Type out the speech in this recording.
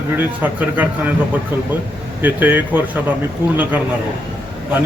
साखर कारखान्याचा प्रकल्प येत्या एक वर्षात आम्ही पूर्ण करणार आहोत. आणि